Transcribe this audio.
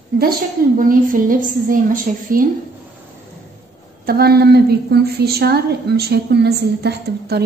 ده شكل البونيه في اللبس زي ما شايفين. طبعا لما بيكون في شعر مش هيكون نازل لتحت بالطريقة.